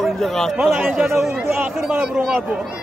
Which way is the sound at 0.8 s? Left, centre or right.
Centre.